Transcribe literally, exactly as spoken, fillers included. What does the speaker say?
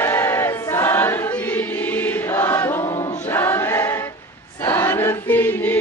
Ça ne finira donc jamais, ça ne finira.